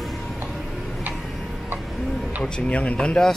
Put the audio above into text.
Approaching Yonge and Dundas.